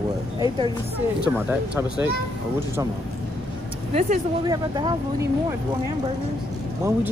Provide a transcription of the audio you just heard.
What? 836. You talking about that type of steak? Or what you talking about? This is the one we have at the house, but we need more if you want hamburgers. Why don't we just